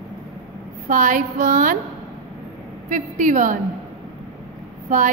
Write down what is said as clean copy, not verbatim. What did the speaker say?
5 1 51. 5.